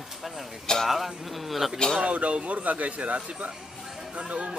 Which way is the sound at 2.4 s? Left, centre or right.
Right.